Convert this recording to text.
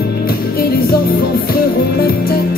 Et les enfants feront la tête.